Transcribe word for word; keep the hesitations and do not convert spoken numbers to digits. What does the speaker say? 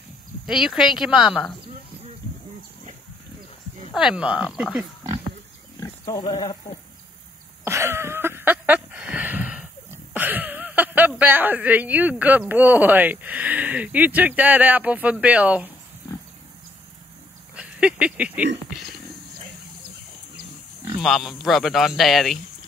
Are you cranky, Mama? Hi, Mama. You stole the apple. Bowser, you good boy. You took that apple from Bill. Mama rubbing on Daddy.